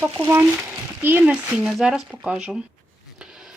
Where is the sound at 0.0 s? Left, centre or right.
Right.